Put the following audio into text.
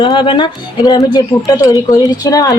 হবে না। এবার আমি যে পুরটা তৈরি করেছিলাম আলু।